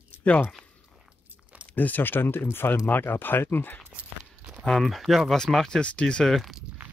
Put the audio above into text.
Ja, das ist der Stand im Fall Marc Abheiten. Ja, was macht jetzt diese